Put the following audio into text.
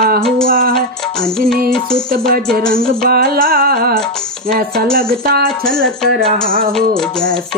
हुआ है। अंजनी सुत बजरंग बाला, ऐसा लगता छलक रहा हो जैसे।